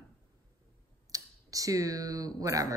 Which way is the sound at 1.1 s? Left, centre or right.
Right.